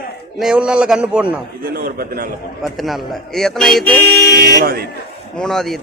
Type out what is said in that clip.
இன்னும் எவ்வளோ நாளில் கன்று போடணும்? இது இன்னும் ஒரு 10 நாளில் போடும். 10 நாளில். இது எத்தனை ஈத்து? மூணாவது ஈத்து. மூணாவது.